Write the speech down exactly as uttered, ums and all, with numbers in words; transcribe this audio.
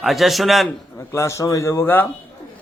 আচ্ছা শুনেন, ক্লাস সময় যাবো গা।